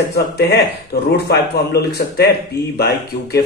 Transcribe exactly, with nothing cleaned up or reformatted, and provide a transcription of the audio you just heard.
सकते हैं, तो रूट फाइव को हम लोग लिख सकते हैं P by Q के।